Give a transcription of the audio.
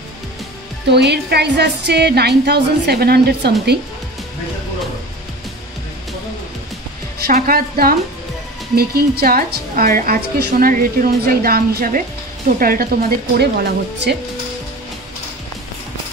তো এর প্রাইস আসছে 9700 সামথিং। শাখার দাম, মেকিং চার্জ আর আজকে সোনার রেটের অনুযায়ী দাম হিসাবে টোটালটা তোমাদের করে বলা হচ্ছে।